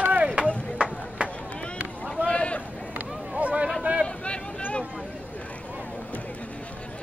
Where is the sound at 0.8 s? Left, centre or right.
Right.